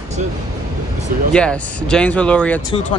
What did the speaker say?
Yes, James Viloria, 220.